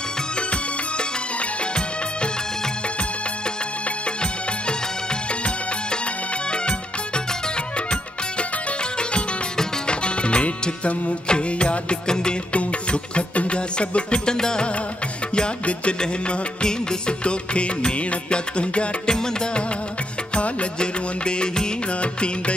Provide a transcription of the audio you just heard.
نيٺ ته مون کي ياد ڪندين تون، سک تنهنجا سڀ ڦٽندا. ياد جڏهن مان ايندس توکي، نيڻ پيا تنهنجا ٽمندا. حال جي روئندي هيڻا ٿيندئي.